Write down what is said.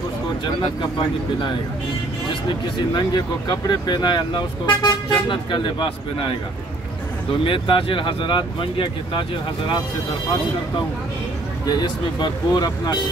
उसको जन्नत का पानी पिलाएगा। जिसने किसी नंगे को कपड़े पहनाए, अल्लाह उसको जन्नत का लिबास पहनाएगा। तो मैं ताजिर हज़रात, मंडिया के ताजिर हज़रात से दरख्वास्त करता हूँ कि इसमें भरपूर अपना।